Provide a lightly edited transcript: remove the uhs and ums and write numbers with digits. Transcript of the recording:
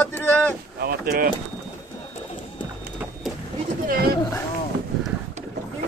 ってる。上がってる。見ててね。